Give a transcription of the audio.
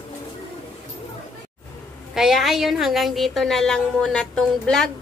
Kaya ayun, hanggang dito na lang muna tong vlog.